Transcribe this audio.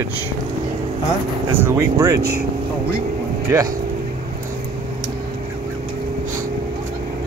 Huh? This is a weak bridge. A weak one? Yeah.